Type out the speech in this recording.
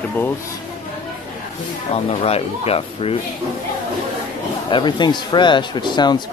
Vegetables. On the right, we've got fruit. Everything's fresh, which sounds